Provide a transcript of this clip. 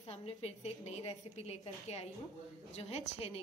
सामने फिर से एक नई रेसिपी लेकर के आई हूँ, जो है छेने।